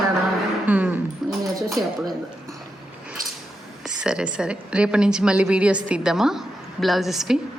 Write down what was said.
నేను చెప్పలేదు. సరే సరే, రేపటి నుంచి మళ్ళీ వీడియోస్ తీద్దామా బ్లౌజెస్వి?